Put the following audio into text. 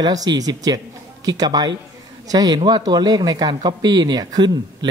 แล้ว 47 กิกะไบต์จะเห็นว่าตัวเลขในการ Copy เนี่ยขึ้น